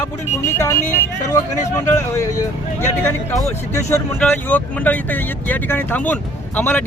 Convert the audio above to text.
यापुढील भूमिका आम्ही सर्व गणेश मंडळ या ठिकाणी सिद्धेश्वर मंडळ, युवक मंडळ इथे या ठिकाणी थांबून आम्हाला.